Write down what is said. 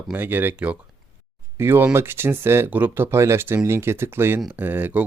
Yapmaya gerek yok. Üye olmak içinse grupta paylaştığım linke tıklayın. Google